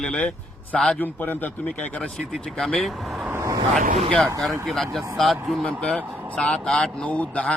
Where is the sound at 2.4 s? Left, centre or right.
Centre.